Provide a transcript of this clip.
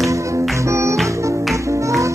(no speech)